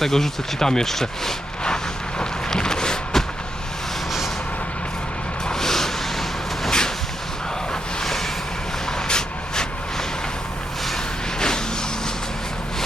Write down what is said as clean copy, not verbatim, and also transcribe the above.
Tego rzucę ci tam jeszcze.